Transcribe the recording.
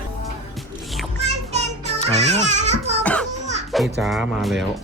นี่จ้ามาแล้ว